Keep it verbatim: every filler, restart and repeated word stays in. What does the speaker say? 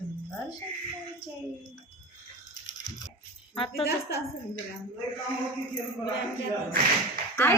सुंदर सुंदर चेन. आता जास्त असेल ग्रॅम.